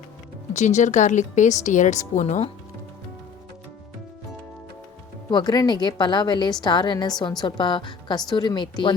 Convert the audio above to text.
Ginger garlic paste 2 spoon. ಒಗ್ಗರಣೆಗೆ ಪಲಾವ್ ಎಲೆ, star ಎನಸ್, ಒಂದು ಸ್ವಲ್ಪ ಕಸ್ತೂರಿ ಮೇಥಿ.